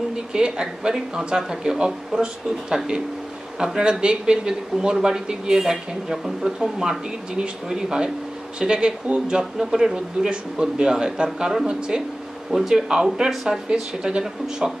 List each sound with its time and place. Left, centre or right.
0.1 s a woman's voice: right
3.5 s speech: centre